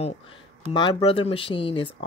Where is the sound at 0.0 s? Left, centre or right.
Left.